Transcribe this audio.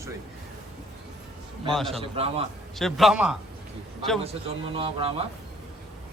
মাশাআল্লাহ। ব্রাহ্মা। সে ব্রাহ্মা। বাংলাদেশে জন্ম নেওয়া ব্রাহ্মা।